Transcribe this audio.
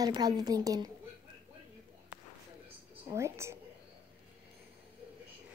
Are probably thinking, what?